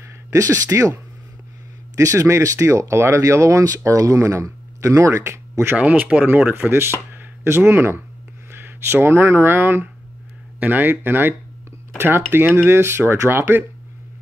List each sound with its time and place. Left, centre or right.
0.0 s speech: right
5.8 s speech: centre